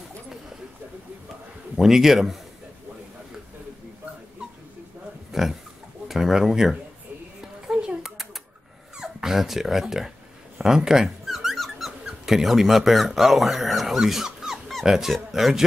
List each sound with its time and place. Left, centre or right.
1.8 s a man's voice: centre
5.3 s speech: centre
7.6 s a sound: centre
8.9 s speech: centre
10.6 s squeak: centre
12.1 s speech: centre